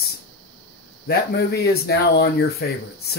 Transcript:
That movie is now on your favorites.